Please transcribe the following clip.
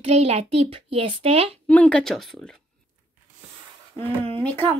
Treilea tip este mâncăciosul. Mi-e cam.